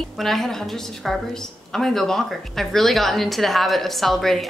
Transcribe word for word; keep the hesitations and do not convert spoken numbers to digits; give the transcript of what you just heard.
When I hit a hundred subscribers, I'm gonna go bonkers. I've really gotten into the habit of celebrating.